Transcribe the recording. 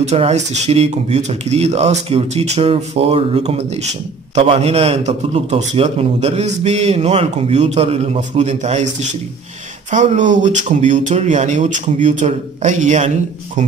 عايز تشتري كمبيوتر جديد. Ask your teacher for recommendation. طبعا هنا انت بتطلب توصيات من المدرس بنوع الكمبيوتر اللي المفروض انت عايز تشتريه. فهقول له which computer، يعني which computer اي يعني.